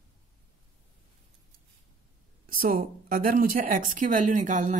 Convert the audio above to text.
सो अगर मुझे x की वैल्यू निकालना